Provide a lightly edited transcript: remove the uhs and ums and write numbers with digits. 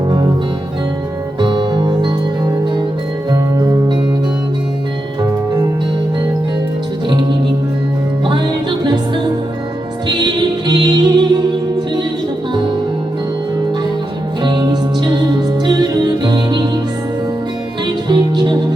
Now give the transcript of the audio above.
Today, while the blossom still cling to the vine, I taste your strawberries, I drink your.